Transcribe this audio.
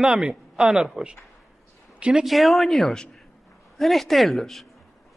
Δυνάμει, άναρχος. Και είναι και αιώνιος. Δεν έχει τέλος.